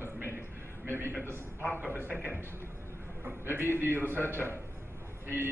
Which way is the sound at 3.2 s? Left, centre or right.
Right.